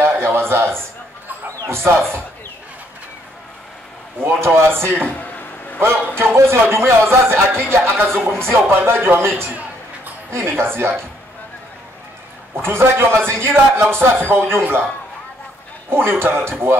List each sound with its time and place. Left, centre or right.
0.2 s a sound: right
1.7 s speech: right
4.2 s speech: right
5.0 s a man's voice: left
6.1 s speech: right
8.1 s speech: centre
8.4 s speech: right
12.6 s speech: right
15.9 s a man's voice: right